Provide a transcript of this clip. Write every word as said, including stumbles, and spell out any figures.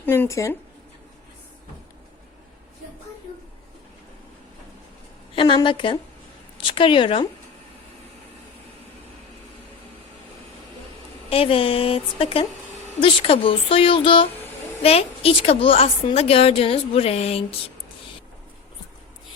Mümkün. Hemen bakın. Çıkarıyorum. Evet, bakın dış kabuğu soyuldu ve iç kabuğu aslında gördüğünüz bu renk.